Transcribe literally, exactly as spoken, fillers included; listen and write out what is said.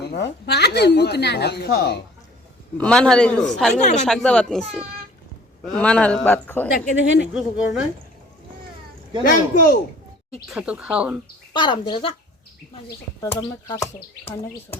ভাত মুখ না না। মানহারে সাবিনা শাক ভাত নিছে, মানহারে ভাত খায়। দেখে দেখেন। গোসল করো নাই কেন? বিখ্যাত খাওন। পারাম দে যা, মানুষ খাচ্ছ, খায় না কিছু।